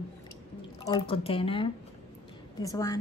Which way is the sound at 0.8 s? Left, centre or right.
Centre.